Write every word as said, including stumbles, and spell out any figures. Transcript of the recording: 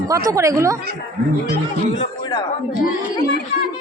কত করে এগুলো?